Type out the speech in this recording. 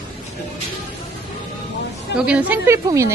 여기는 생필품이네.